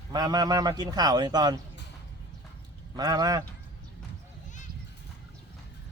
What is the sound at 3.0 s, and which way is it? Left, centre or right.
Speech, centre.